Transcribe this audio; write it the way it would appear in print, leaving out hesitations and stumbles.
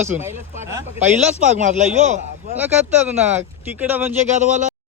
पहिलाच पाग मारला यो. खतरनाक. तिकडं म्हणजे गरवाला.